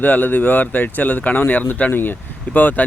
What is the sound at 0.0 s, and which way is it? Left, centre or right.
Speech, left.